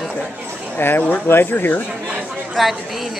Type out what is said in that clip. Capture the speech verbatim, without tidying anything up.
Okay. And we're glad you're here. Glad to be here.